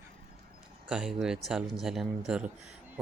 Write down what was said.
काही वेळ चालून झाल्यानंतर.